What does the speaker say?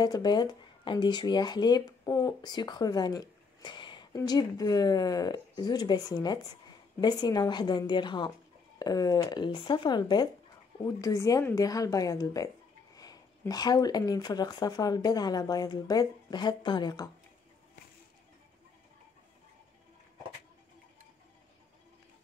بيض، عندي شوية حليب و sucre vanillé. نجيب زوج باسينات، باسينه واحدة نديرها الصفار البيض وال deuxième نديرها البياض البيض. نحاول اني نفرق صفار البيض على بياض البيض بهذه الطريقة.